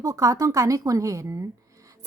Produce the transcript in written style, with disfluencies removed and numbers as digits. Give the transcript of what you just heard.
พวกเขาต้องการให้คุณเห็น